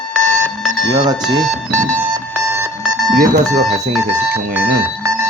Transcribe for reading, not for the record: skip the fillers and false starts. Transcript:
이와 같이 유해가스가 발생이 됐을 경우에는